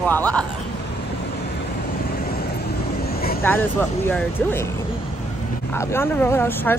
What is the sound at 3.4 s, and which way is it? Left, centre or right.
Speech, centre.